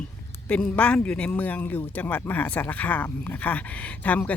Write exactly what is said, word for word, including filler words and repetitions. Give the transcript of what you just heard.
เป็นบ้านอยู่ในเมืองอยู่จังหวัดมหาสารคามนะคะทำเก